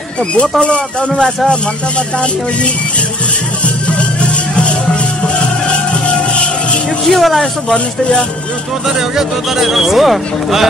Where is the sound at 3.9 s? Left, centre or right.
Left.